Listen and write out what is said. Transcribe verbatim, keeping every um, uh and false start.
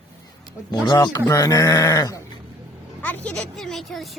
Bırak beni. Hareket ettirmeye çalışıyorum.